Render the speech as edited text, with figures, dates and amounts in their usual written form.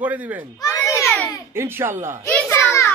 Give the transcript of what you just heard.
করে দিবেন ইনশাআল্লাহ।